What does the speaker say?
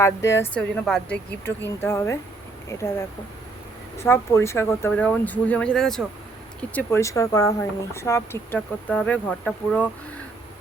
Birthday আসছে, ওই জন্য বার্থডে গিফটও কিনতে হবে। এটা দেখো, সব পরিষ্কার করতে হবে। দেখো ঝুল জমেছে, দেখেছো? কিচ্ছু পরিষ্কার করা হয়নি, সব ঠিকঠাক করতে হবে। ঘরটা পুরো।